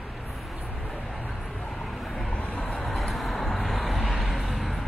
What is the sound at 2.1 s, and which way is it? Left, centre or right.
Vehicle, centre.